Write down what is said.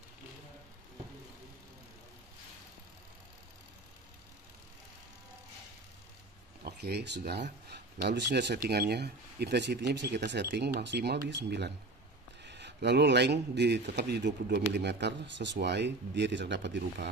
Oke, sudah. Lalu sini ada settingannya, intensitinya bisa kita setting maksimal di 9. Lalu length tetap di 22 mm sesuai, dia tidak dapat dirubah.